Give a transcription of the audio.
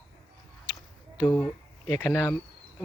তো এখানে।